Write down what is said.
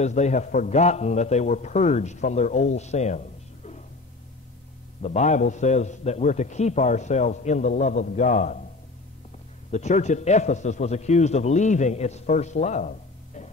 They have forgotten that they were purged from their old sins. The Bible says that we're to keep ourselves in the love of God. The church at Ephesus was accused of leaving its first love.